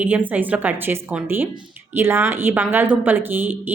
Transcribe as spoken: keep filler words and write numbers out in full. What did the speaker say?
Medium సైజులో cut చేసుకోండి. ఇలా ఈ బంగాళదుంపలకి.